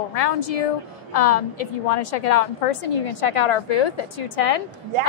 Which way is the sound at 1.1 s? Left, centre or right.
Left.